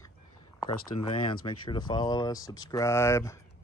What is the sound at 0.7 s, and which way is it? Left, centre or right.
Speech, left.